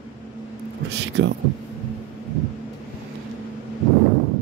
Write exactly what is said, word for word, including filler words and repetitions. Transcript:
Where'd she go?